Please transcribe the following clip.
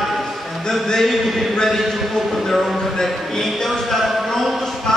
And then they will be ready to open their own Connect E então estarão prontos para